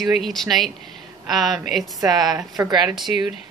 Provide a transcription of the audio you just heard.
Do it each night. It's for gratitude.